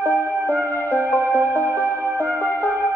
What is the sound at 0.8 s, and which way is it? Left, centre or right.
Music, right.